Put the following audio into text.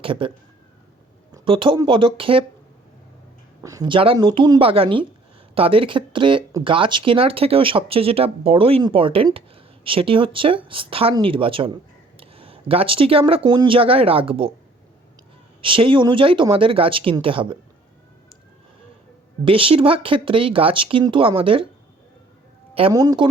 প্রথম পদক্ষেপ, যারা নতুন বাগানি তাদের ক্ষেত্রে গাছ কেনার থেকেও সবচেয়ে যেটা বড় ইম্পর্ট্যান্ট সেটি হচ্ছে স্থান নির্বাচন। গাছটিকে আমরা কোন জায়গায় রাখব সেই অনুযায়ী তোমাদের গাছ কিনতে হবে। বেশিরভাগ ক্ষেত্রেই গাছ কিন্তু আমাদের এমন কোনো